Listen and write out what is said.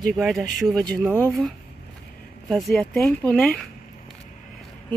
De guarda-chuva de novo. Fazia tempo, né?